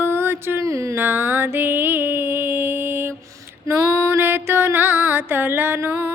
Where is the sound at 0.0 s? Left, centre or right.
Right.